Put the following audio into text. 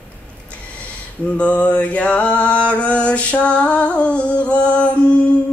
Ba ghearr seal dhom.